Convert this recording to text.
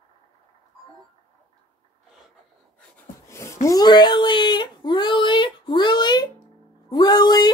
Really? Really? Really? Really?